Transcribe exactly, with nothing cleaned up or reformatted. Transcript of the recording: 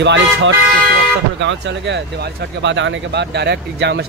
दिवाली छठ के शुभ अवसर पर गाँव चले गए। दिवाली छठ के बाद आने के बाद डायरेक्ट एग्जाम।